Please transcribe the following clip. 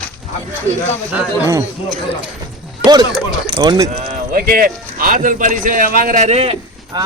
போடு. ஒன்று. ஓகே, ஆறுதல் பரிசு வாங்குறாரு.